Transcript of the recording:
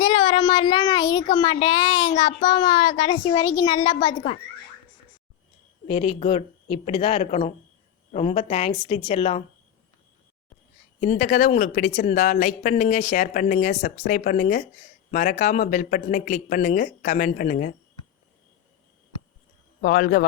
இதில் வர மாதிரிலாம் நான் இருக்க மாட்டேன். எங்கள் அப்பா அம்மாவை கடைசி வரைக்கும் நல்லா பார்த்துக்குவேன். வெரி குட், இப்படி தான் இருக்கணும். ரொம்ப thanks டீச்சர்லாம். இந்த கதை உங்களுக்கு பிடிச்சிருந்தா லைக் பண்ணுங்கள், ஷேர் பண்ணுங்கள், சப்ஸ்கிரைப் பண்ணுங்கள். மறக்காமல் பெல் பட்டனை கிளிக் பண்ணுங்கள், கமெண்ட் பண்ணுங்கள். வாழ்க.